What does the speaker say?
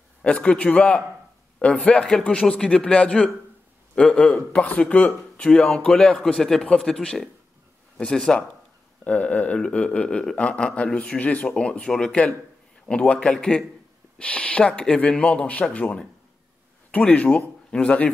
Est-ce que tu vas faire quelque chose qui déplaît à Dieu parce que tu es en colère que cette épreuve t'ait touché? Et c'est ça le sujet sur lequel on doit calquer chaque événement dans chaque journée. Tous les jours, il nous arrive.